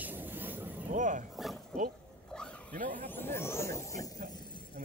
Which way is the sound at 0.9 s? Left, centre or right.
Right.